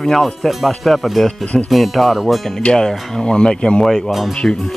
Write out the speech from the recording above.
Giving y'all a step-by-step of this, but since me and Todd are working together, I don't want to make him wait while I'm shooting.